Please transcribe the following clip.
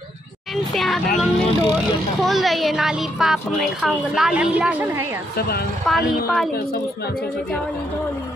Friends यहाँ पे mummy खोल रही है नाली, पाप में खाऊंगा लाली लाली है यार, सब पाली पाली। सब उसमें आंसर। जाली।